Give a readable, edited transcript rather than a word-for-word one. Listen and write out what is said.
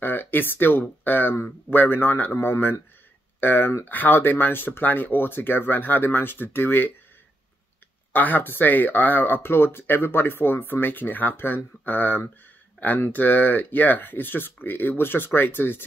is still wearing on at the moment. How they managed to plan it all together and how they managed to do it. I have to say, I applaud everybody for making it happen. Yeah, it was just great to